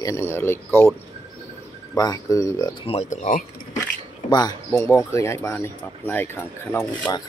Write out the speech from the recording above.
និងលេខកូដបាទគឺថ្មីទាំងអស់បាទបងបងឃើញហើយបាទនេះបាទផ្នែកខាងក្នុងបាទ។